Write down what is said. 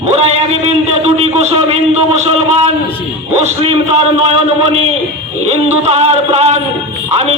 মোরা একদিনতে দুটি কুসুম, হিন্দু মুসলমান, মুসলিম তার নয়নমণি, হিন্দু তাহার প্রাণ। আমি।